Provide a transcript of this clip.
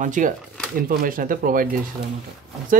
మంచిగా ఇన్ఫర్మేషన్ అయితే ప్రొవైడ్ చేసారు అనమాట. సో.